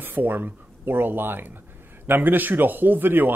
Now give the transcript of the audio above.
Form or a line. Now I'm going to shoot a whole video